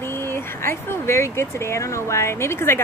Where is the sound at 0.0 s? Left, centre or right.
Left.